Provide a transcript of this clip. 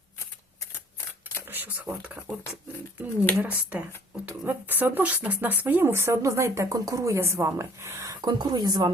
Про що схватка? От ну, ні, не росте. От все одно ж на своєму, все одно, знаєте, конкурує з вами. Конкурує з вами.